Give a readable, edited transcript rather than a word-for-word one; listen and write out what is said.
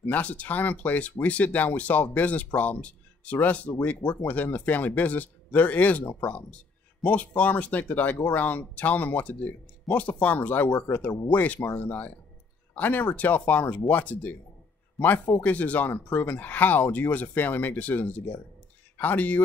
And that's the time and place we sit down, we solve business problems. So the rest of the week, working within the family business, there is no problems. Most farmers think that I go around telling them what to do. Most of the farmers I work with are way smarter than I am. I never tell farmers what to do. My focus is on improving how do you as a family make decisions together. How do you